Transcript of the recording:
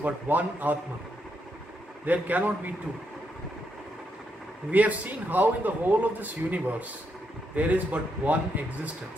But one Atman. There cannot be two. We have seen how in the whole of this universe there is but one existence.